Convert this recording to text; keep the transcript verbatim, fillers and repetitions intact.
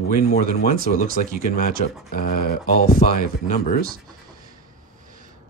Win more than once, so it looks like you can match up uh, all five numbers.